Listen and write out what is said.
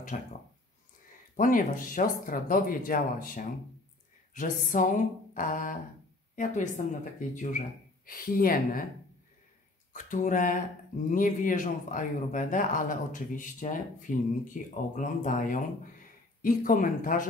Dlaczego? Ponieważ siostra dowiedziała się, że są, ja tu jestem na takiej dziurze, hieny, które nie wierzą w ajurwedę, ale oczywiście filmiki oglądają i komentarze.